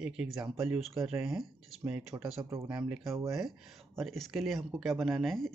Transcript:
एक example use कर रहे हैं जिसमें एक छोटा सा प्रोग्राम लिखा हुआ है और इसके लिए हमको क्या बनाना है,